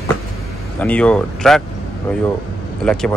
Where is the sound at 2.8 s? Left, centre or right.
Centre.